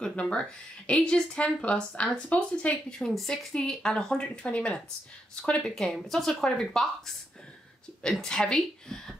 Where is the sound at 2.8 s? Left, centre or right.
Centre.